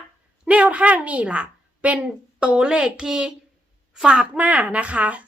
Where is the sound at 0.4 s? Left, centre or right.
Right.